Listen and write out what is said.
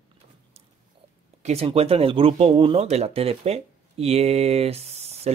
Que se encuentra en el grupo 1 de la TDP y es el